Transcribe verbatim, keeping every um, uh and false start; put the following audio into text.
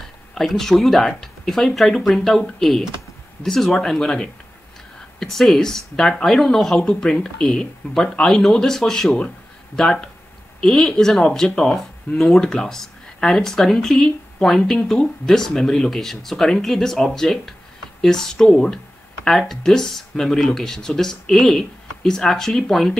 I can show you that if I try to print out A, this is what I'm gonna get. It says that I don't know how to print A, but I know this for sure that A is an object of node class and it's currently pointing to this memory location. So currently this object is stored at this memory location. So this A is actually pointing